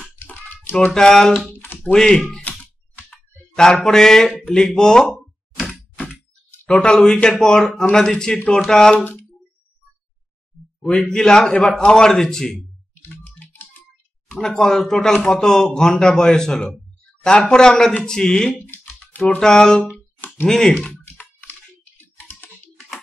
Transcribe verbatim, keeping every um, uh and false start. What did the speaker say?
Total week, তারপরে লিখব total উইকের পর আমরা দিচ্ছি টোটাল উইক দিলাম, এবার আওয়ার দিচ্ছি, মানে টোটাল কত ঘন্টা বয়স হলো। তারপরে আমরা দিচ্ছি টোটাল মিনিট।